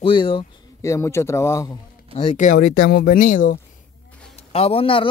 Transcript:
Cuido y de mucho trabajo. Así que ahorita hemos venido a abonar.